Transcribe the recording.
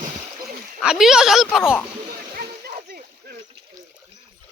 આ બીજો જલપરો.